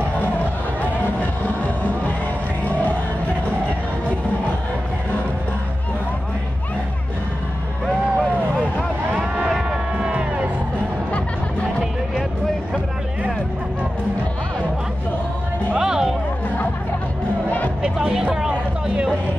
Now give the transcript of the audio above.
It's all you, girl. It's all you.